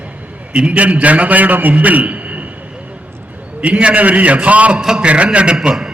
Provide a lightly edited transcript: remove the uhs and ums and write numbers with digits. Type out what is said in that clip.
Indian ജനതയുടെ മുമ്പിൽ ഇങ്ങനെ ഒരു യഥാർത്ഥ തെരഞ്ഞെടുപ്പ്.